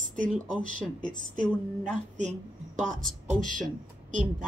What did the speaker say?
Still ocean. It's still nothing but ocean in that.